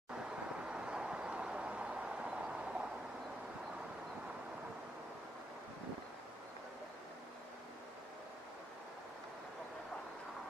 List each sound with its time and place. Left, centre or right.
0.7 s vehicle: centre